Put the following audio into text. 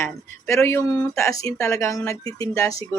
Pero yung taas in talagang nagtitinda siguro.